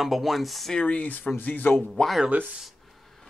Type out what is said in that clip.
Number 1 series from Zizo Wireless.